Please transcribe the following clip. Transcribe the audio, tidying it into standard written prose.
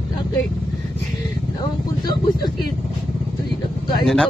Sakit. Naon ko sa ako sakit. Hindi na ko kaya.